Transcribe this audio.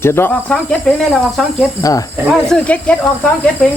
7 เนาะ ออก 27 เป็นไงล่ะ ออก 27 ว่าซื้อ 77 ออก 27 เป็น